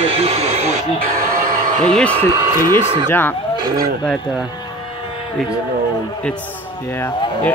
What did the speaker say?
It used to jump, but it's, yeah.